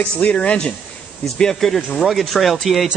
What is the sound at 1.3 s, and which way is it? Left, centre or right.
A man's voice, centre.